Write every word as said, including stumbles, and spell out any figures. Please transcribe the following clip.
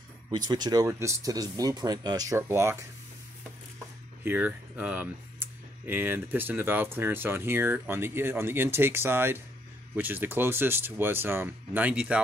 We switch it over to this, to this blueprint uh, short block here, um, and the piston to valve clearance on here on the on the intake side, which is the closest, was um, ninety thousand.